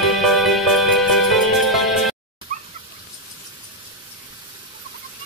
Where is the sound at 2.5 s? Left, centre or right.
Right.